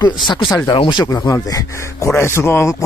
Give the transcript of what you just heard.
柵されたら面白くなくなるで。これすごい。